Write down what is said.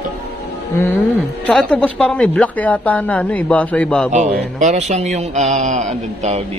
Tsaka ito, boss, parang may black yata na ano, iba sa ibabaw eh, no? Para siyang yung, ano tawag dito?